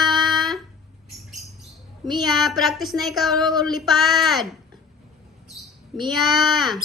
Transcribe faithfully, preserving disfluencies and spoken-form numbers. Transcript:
Mia, practice na ikaw lipad. Mia.